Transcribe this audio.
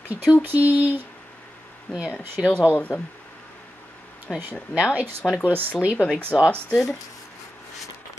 Pituki. Yeah, she knows all of them. Now I just want to go to sleep. I'm exhausted.